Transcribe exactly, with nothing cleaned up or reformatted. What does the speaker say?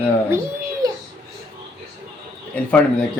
Elephant మీద.